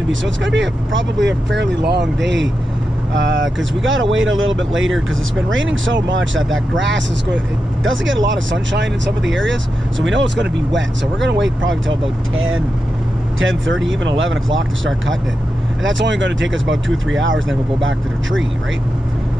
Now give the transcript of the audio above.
Be. So it's going to be probably a fairly long day because we got to wait a little bit later because it's been raining so much that that grass is going, it doesn't get a lot of sunshine in some of the areas, so we know it's going to be wet. So we're going to wait probably till about 10, 10:30, even 11 o'clock to start cutting it. And that's only going to take us about 2 or 3 hours, and then we'll go back to the tree, right?